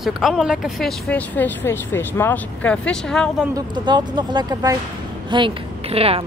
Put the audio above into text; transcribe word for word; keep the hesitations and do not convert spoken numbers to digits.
Het is ook allemaal lekker vis, vis, vis, vis, vis. Maar als ik uh, vis haal, dan doe ik dat altijd nog lekker bij Henk Kraan.